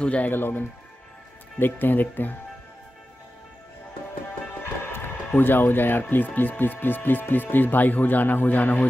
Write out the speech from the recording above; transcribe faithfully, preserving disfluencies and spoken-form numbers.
हो जाएगा लॉगिन, देखते हैं देखते हैं, हो जा हो जा यार, please please please please please please please भाई, हो जाना हो जाना हो।